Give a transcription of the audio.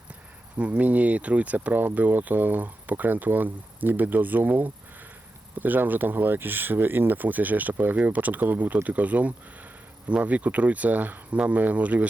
W Mini Trójce Pro było to pokrętło niby do zoomu. Podejrzewam, że tam chyba jakieś inne funkcje się jeszcze pojawiły. Początkowo był to tylko zoom. W Mavicu Trójce mamy możliwość.